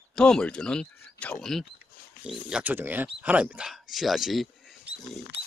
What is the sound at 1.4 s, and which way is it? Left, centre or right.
Speech, centre.